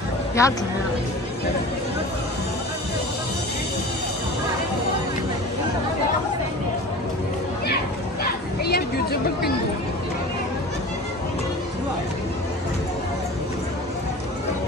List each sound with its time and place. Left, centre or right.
0.4 s a woman's voice: centre
7.6 s chatter: left